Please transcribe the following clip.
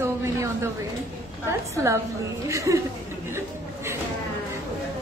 So many on the way. That's lovely.